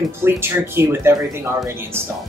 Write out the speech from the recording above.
Complete turnkey with everything already installed.